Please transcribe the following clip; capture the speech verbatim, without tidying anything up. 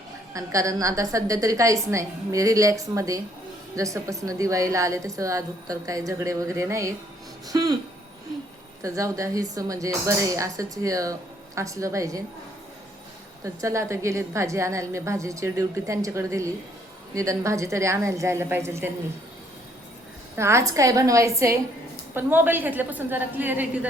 आणि कारण आता सध्या तरी काहीच नाही, मी रिलॅक्समध्ये. जसंपासून दिवाळीला आले तसं अजून तर काही झगडे वगैरे नाही. तर जाऊ द्या, हीच म्हणजे बरं आहे, असंच हे असलं पाहिजे. तर चला, आता गेलेत भाजी आणायला. मी भाजीची ड्युटी त्यांच्याकडे दिली, निदान भाजी तरी आणायला जायला पाहिजे त्यांनी. तर आज काय बनवायचंय? पण मोबाईल घेतल्यापासून जरा क्लिअरिटी.